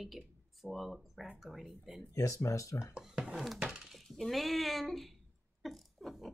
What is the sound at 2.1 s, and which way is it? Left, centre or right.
Speech, left.